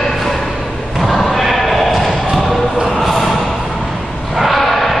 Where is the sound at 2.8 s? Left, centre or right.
Centre.